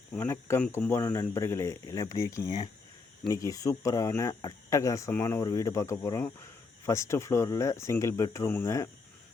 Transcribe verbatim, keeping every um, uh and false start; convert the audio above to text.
வணக்கம் கும்பகோணம் நண்பர்களே, எல்லாம் எப்படி இருக்கீங்க? இன்றைக்கி சூப்பரான அட்டகாசமான ஒரு வீடு பார்க்க போகிறோம். ஃபஸ்ட்டு ஃப்ளோரில் சிங்கிள் பெட்ரூமுங்க.